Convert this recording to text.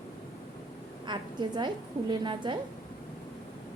আটকে যায়, খুলে না যায়।